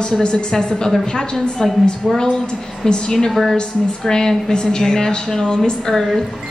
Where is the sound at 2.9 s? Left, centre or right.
Left.